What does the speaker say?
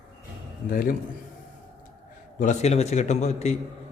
എന്തായാലും തുളസിയില വെച്ച് കെട്ടുമ്പോൾ എത്തി.